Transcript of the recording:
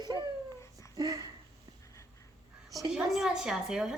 혹시 현유한 씨 아세요?